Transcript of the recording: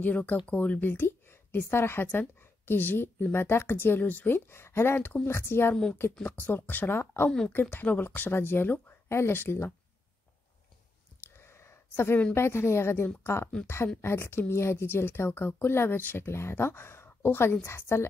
نديرو كاوكاو البلدي اللي صراحة كيجي المذاق ديالو زوين. هنا عندكم الاختيار، ممكن تنقصوا القشرة أو ممكن تطحنوا بالقشره ديالو، علاش لا. صافي من بعد هنايا غادي نبقى نطحن هاد الكمية هذه ديال الكاوكاو كلها بهذا الشكل هذا، وغادي نتحصل.